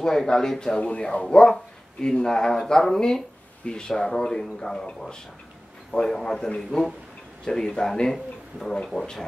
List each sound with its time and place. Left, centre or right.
0.0 s speech: centre
0.7 s speech: left